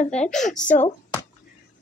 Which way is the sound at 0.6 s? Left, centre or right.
Left.